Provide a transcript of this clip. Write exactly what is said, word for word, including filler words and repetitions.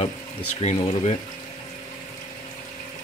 Up the screen a little bit.